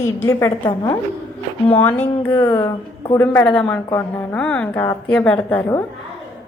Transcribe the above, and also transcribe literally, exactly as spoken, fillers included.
ఇడ్లీ పెడతాను. మార్నింగ్ కుడుం పెడదాం అనుకుంటున్నాను, ఇంకా అత్తయ్య పెడతారు.